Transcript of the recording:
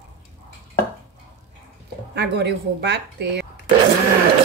Agora eu vou bater.